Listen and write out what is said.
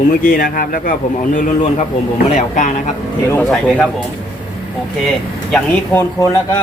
เมื่อกี้นะครับ แล้วก็ผมเอาเนื้อล้วนๆครับผม ผมไม่ได้เอาก้างนะครับ เทลงใส่เลยครับผม โอเค อย่างนี้คนๆ แล้วก็